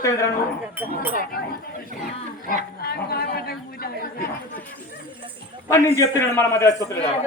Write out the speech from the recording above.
నువ్వు? మరి నేను చెప్తున్నాను, మన మధ్య వస్తుందా?